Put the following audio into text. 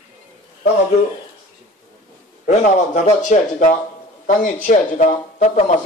ད་ང་ཚོ་བོད་ནང་ལ་ཛ་དྲག་ཆེ་ཡ་ཅིག་དང་དཀའ་ངལ་ཆེ་ཡ་ཅིག་དང་ད་དཔེ་མ་སྲིད།